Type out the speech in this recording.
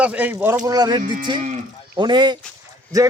এই বড় গরুলা রেট দিচ্ছি। উনি যে।